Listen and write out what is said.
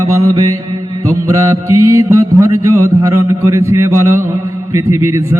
বলবে, তোমরা কি ধৈর্য ধারণ করেছিলে বলো? পৃথিবীর।